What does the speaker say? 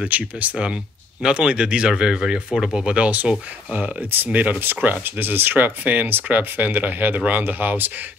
The cheapest. Not only that these are very, very affordable, but also it's made out of scrap. So this is a scrap fan that I had around the house.